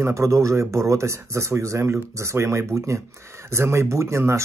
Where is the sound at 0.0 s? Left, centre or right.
Right.